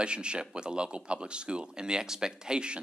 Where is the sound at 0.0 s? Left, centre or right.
Right.